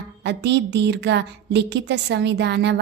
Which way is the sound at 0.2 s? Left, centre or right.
Right.